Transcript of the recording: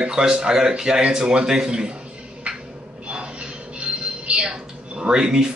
A question. Can y'all answer one thing for me? Yeah. Rate me.